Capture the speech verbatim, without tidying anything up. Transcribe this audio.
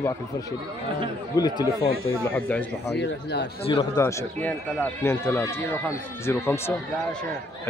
معك الفرشة دي. قول لي التليفون طيب لو حد عايز له حاجة. صفر أحد عشر صفر أحد عشر اثنين ثلاثة اثنين ثلاثة صفر خمسة صفر خمسة. أحد عشر.